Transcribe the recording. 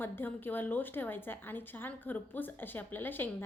मध्यम किंवा लोच ठेवायचा आहे आणि छान खरपूस असे आपल्याला शेंगदाणे.